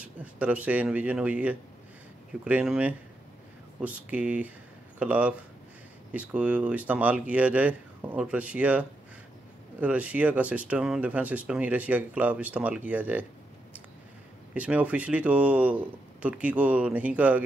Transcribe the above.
तरफ से इन्वेजन हुई है यूक्रेन में, उसकी ख़िलाफ़ इसको इस्तेमाल किया जाए और रशिया का system, defence system ही रशिया के ख़िलाफ़ इस्तेमाल किया जाए। इसमें ऑफिशियली तो तुर्की को नहीं कहा।